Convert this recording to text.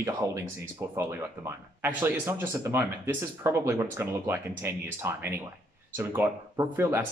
Holdings in his portfolio at the moment. Actually, it's not just at the moment. This is probably what it's going to look like in 10 years' time anyway. So we've got Brookfield Asset